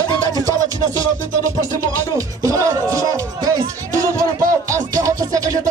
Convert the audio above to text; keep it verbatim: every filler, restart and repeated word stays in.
Na verdade fala de nacional tentando no próximo ano. Mais uma vez, tudo no pau, as derrotas se acreditam.